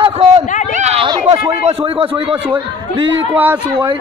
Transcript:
Khôn. Đi qua suối, đi qua suối, đi qua suối, đi qua suối. Đi qua suối.